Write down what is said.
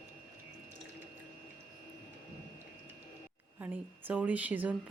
आणि चवळी शिजून.